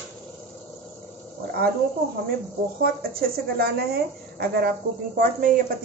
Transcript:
और आलूओं को हमें बहुत अच्छे से गलाना है। अगर आप कुकिंग पॉट में या पतीले।